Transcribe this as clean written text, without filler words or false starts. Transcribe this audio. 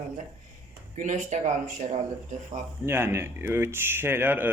Herhalde. Güneşte kalmış herhalde bu defa. Yani şeyler.